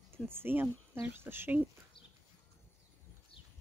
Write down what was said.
You can see them. There's the sheep.